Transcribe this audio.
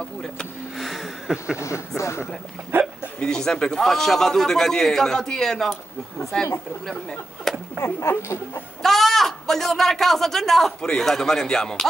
Pure. Sempre. Mi dici sempre che faccia patuta che tiene. Che tiene. Sempre, pure a me. Ah! Voglio tornare a casa, Gennaro! Pure io, dai, domani andiamo.